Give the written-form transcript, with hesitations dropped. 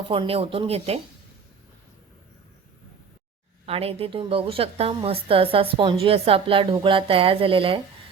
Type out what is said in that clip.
फोडणी ओतून घेते. आणि इथे तुम्ही बघू शकता, मस्त असा स्पॉन्जी असा आपला ढोकळा तयार झालेला आहे.